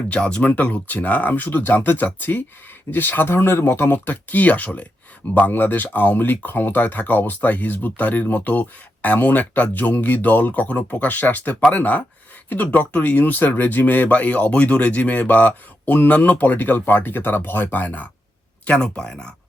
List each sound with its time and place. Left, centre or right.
0.1 s speech: centre